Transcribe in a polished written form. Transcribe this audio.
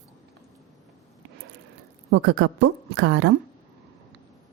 1 cup కారం.